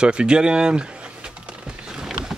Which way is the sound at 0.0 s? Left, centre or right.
Right.